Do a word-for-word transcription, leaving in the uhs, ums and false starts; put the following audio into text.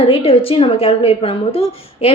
ரேட்டை வச்சு நம்ம கேல்குலேட் பண்ணும்போது.